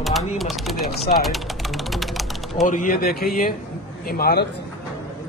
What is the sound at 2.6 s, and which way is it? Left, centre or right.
A man's voice, left.